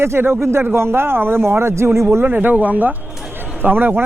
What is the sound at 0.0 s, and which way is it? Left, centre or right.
Speech, right.